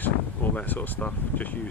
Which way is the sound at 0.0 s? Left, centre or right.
Left.